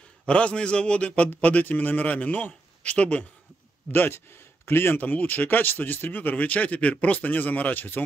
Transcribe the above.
Разные заводы под этими номерами, но чтобы дать клиентам лучшее качество, дистрибьютор Weichai теперь просто не заморачивается. Он